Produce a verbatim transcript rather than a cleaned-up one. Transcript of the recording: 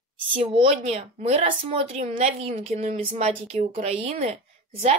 Сегодня мы рассмотрим новинки нумизматики Украины за